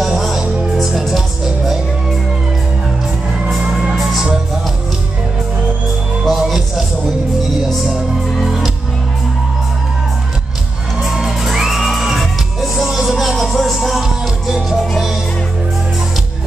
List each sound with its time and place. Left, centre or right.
0.0 s music: centre
3.9 s music: centre
6.2 s music: centre
7.6 s music: centre
11.0 s music: centre